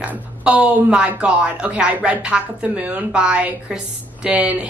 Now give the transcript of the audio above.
Oh my god. Okay, I read Pack Up the Moon by Kristin.